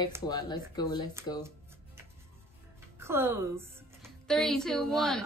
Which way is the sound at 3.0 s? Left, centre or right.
Centre.